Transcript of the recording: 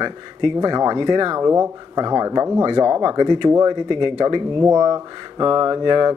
Đấy, thì cũng phải hỏi như thế nào đúng không? Phải hỏi bóng hỏi gió, bảo cái thì chú ơi, thì tình hình cháu định mua.